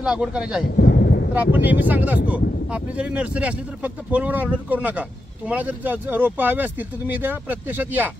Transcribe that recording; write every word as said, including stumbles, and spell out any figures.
लागवड करायची आहे. तर आपण नेहमी सांगत असतो, आपली जरी नर्सरी असली तर फक्त फोनवर ऑर्डर करू नका. तुम्हाला जर ज- ज- रोपं हवी असतील तर तुम्ही इथे प्रत्यक्षात या.